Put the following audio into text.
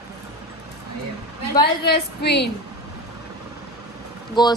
Well dressed queen. Go.